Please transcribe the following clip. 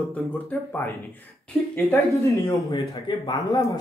করতে পারিনি। ঠিক এটাই যদি নিয়ম হয়ে থাকে বাংলা ভাষা।